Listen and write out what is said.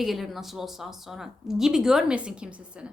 Gelir nasıl olsa az sonra gibi görmesin kimse seni.